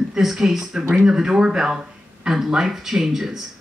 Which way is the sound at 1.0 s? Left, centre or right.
Centre.